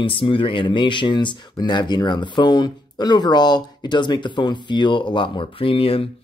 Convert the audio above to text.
Smoother animations when navigating around the phone. And overall, it does make the phone feel a lot more premium.